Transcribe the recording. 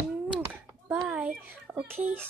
Bye. Okay.